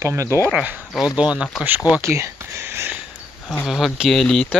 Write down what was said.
Pomidorą raudoną kažkokį. Va, gėlytę.